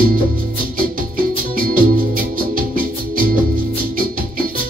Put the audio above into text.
(no speech)